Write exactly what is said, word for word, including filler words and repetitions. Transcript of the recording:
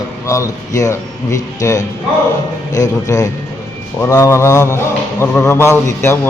মাল গিয়ে মিটে এগুটে ওরা ওরা ওরা মাল দিতে।